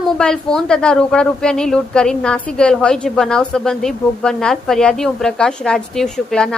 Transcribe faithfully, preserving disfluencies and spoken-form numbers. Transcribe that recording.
Mobile phone તથા રોકડા રૂપિયાની લૂંટ કરી નાસી ગયેલ હોય, જે બનાવ સંબંધી ભોગ બનનાર ફરિયાદી ઓમપ્રકાશ રાજદેવ શુક્લાના.